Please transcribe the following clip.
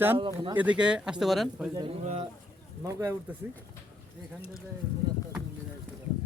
চান এদিকে আসতে পারেন। আমরা নৌকায় উঠতেছি।